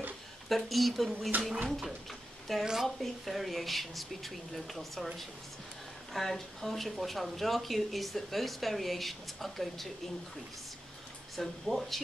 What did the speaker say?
But even within England, there are big variations between local authorities. And part of what I would argue is that those variations are going to increase. So what you